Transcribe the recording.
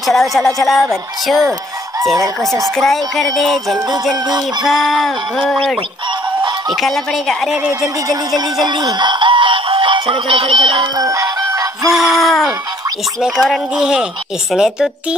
चलो चलो चलो बच्चों, चैनल को सब्सक्राइब कर दे जल्दी जल्दी। वाह गुड, निकालना पड़ेगा। अरे अरे जल्दी जल्दी जल्दी जल्दी, चलो चलो चलो चलो। वाह, इसने कौन दी है, इसने तो 3।